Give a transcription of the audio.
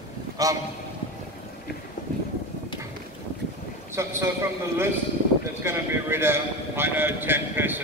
So from the list that's going to be read out, I know 10 persons.